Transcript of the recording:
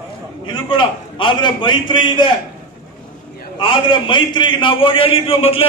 ಇದು ಕೂಡ. ಆದ್ರೆ ಮೈತ್ರಿ ಇದೆ. ಆದ್ರೆ ಮೈತ್ರಿಗೆ ನಾವು ಹೋಗಿ ಹೇಳಿದ್ವಿ ಮೊದಲೇ.